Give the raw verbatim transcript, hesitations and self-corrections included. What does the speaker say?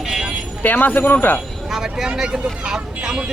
ট্যাম আছে কোনোটা? না ভাই, ট্যাম নাই, কিন্তু কামড়।